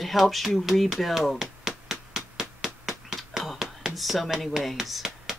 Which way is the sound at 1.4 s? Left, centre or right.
Centre.